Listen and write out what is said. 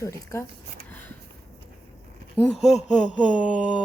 소리가 우호호호.